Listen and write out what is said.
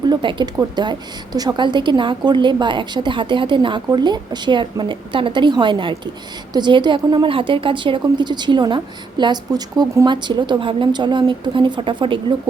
Packet করতে হয়। তো সকাল থেকে না করলে বা একসাথে হাতে হাতে না করলে সে আর মানে তাড়াতাড়ি হয় না আর কি। তো যেহেতু এখন আমার হাতের কাজ সেরকম কিছু ছিল না, প্লাস পুচকুও ঘুমাচ্ছিলো, তো ভাবলাম চলো আমি একটুখানি ফটাফট এগুলো।